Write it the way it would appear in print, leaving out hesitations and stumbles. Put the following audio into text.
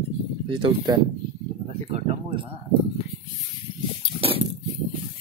Wis udan. Nasi godhong kuwi, Mak.